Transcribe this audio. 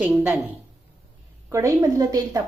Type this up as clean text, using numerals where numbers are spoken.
शेंगदाणे. कढईमधलं तेल.